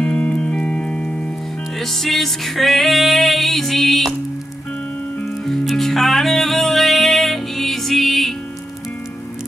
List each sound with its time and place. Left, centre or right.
0.0 s music: centre
1.8 s music: centre
5.2 s music: centre